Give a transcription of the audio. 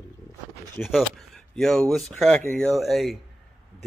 Yo, what's cracking, yo? Hey.